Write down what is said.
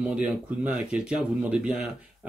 Demandez un coup de main à quelqu'un, vous demandez bien.